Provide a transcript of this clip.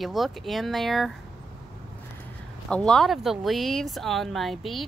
You look in there, a lot of the leaves on my beech.